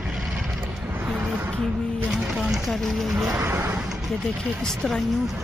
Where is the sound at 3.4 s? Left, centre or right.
Right.